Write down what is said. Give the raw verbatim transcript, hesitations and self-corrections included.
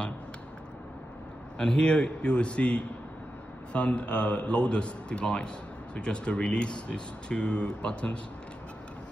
And here you will see find a loaders device. So just to release these two buttons.